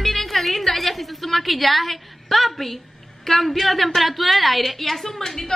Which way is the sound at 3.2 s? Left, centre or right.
Centre.